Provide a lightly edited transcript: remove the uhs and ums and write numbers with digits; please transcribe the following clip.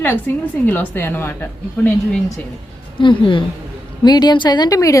ఇలా single single వస్తాయి అన్నమాట. ఇప్పుడు నేను చూపించేది. మీడియం సైజ్ అంటే మీడియం.